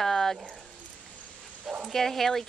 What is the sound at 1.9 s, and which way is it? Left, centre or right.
Speech, centre.